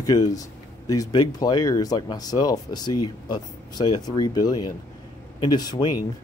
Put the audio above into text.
Because these big players like myself see, say, a 3 billion and just swing.